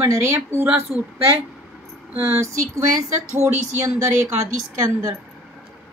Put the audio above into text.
बन रहे हैं पूरा सूट पे। सीक्वेंस है थोड़ी सी अंदर, एक आधी इसके अंदर।